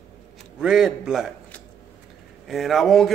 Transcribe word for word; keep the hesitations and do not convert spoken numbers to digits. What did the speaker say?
Red Black. And I won't give